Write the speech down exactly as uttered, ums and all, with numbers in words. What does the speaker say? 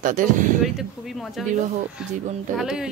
তাদের বিয়ে বাড়িতে খুবই মজা হলো, বিবাহ জীবনটা ভালোই।